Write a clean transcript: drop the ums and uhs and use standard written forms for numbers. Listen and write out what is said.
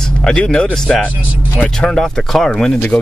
I do notice that when I turned off the car and went in to go